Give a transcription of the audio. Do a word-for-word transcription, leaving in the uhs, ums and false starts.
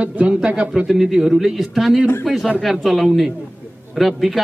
जनताका प्रतिनिधिहरूले स्थानीय रूपमै सरकार चलाउने र विकास।